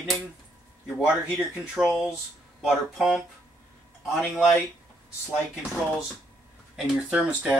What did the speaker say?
Evening, your water heater controls, water pump, awning light, slide controls, and your thermostat.